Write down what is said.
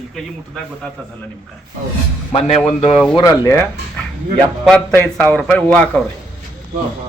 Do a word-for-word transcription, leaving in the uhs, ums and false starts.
ಕೈ ಮುಟ್ಟದಾಗ ಗೊತ್ತಾಗ್ತದಲ್ಲ ನಿಮ್ಗೆ. ಮೊನ್ನೆ ಒಂದು ಊರಲ್ಲಿ ಎಪ್ಪತ್ತೈದು ಸಾವಿರ ರೂಪಾಯಿ ಹೂವು ಹಾಕವ್ರೆ.